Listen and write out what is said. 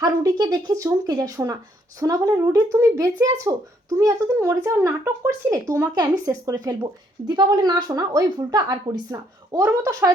আর রুডিকে দেখে চমকে যায় সোনা। সোনা বলে, রুডি তুমি বেঁচে আছো? তুমি এতদিন মরে যাওয়ার নাটক করছিলে, তোমাকে আমি শেষ করে ফেলবো। দীপা বলে, না সোনা, ওই ভুলটা আর করিস না, ওর মতো।